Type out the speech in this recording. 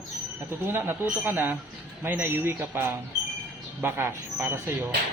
Natuto ka na, may naiuwi ka pang bakash para sa iyo.